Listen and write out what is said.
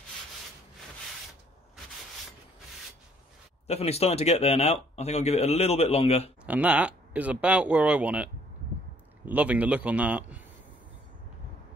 Definitely starting to get there now. I think I'll give it a little bit longer. And that is about where I want it. Loving the look on that.